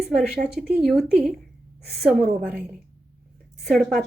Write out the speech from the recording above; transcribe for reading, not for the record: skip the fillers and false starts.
वर्षाची ती युवती समोर उभा राहिली. सडपातळ.